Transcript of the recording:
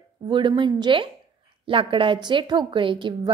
Would म्हणजे लाकडाचे ठोकळे किंवा.